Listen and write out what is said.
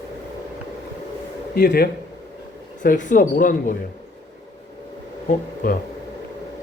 이해돼요? 그래서 x가 뭐라는 거예요? 어? 뭐야?